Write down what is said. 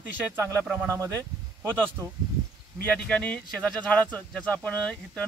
अतिशय चांगल्या प्रमाणामध्ये होत असतो. मी या ठिकाणी शेजारच्या झाडाचं, ज्याचं आपण इथं